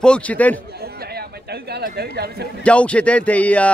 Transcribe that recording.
Phương Xì Tin. Châu Xì Tin thì.